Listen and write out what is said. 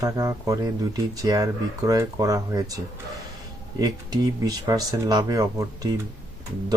টাকা করে দুটি চেয়ার বিক্রয় করা হয়েছে। একটি 20% লাভে, অপরটি।